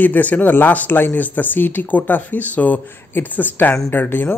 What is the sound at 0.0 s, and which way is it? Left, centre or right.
Speech, left.